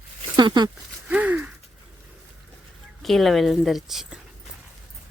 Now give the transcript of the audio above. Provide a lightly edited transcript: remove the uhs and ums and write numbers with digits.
கீழே விழுந்துருச்சு.